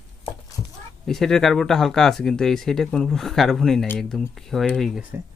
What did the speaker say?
এই সাইডের কার্বনটা হালকা আছে, কিন্তু এই সাইডে কোনো কার্বনই নাই, একদম ক্ষয় হয়ে গেছে।